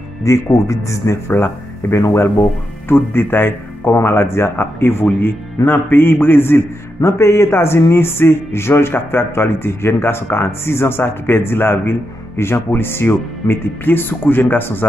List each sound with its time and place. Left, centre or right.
0.2 s speech: left
2.9 s speech: left
7.0 s speech: left